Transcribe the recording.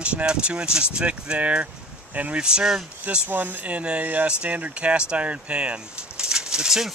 Inch and a half, 2 inches thick there, and we've served this one in a standard cast iron pan. The tin.